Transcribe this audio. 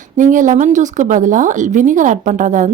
நீங்கள் லெமன் ஜூஸ்க்கு பதிலாக vinegar add பண்ணுறதா இருந்தால்